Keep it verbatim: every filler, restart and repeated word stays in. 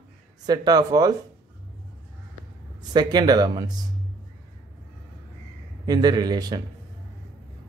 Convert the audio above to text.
Set of all second elements in the relation.